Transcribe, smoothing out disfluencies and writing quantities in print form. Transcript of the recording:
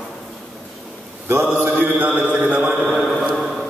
Главным судьей данных соревнований.